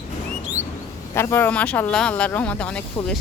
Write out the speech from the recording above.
তারপর মাশাআল্লাহ আল্লাহর রহমতে অনেক ফুল।